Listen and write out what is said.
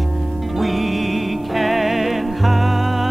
We can hide.